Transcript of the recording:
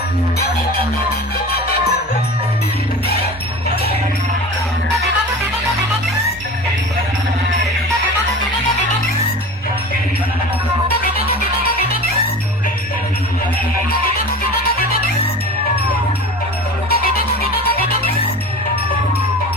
(no speech)